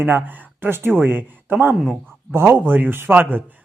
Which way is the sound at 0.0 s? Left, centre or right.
Right.